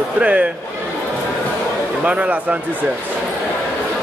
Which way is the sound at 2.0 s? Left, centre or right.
Centre.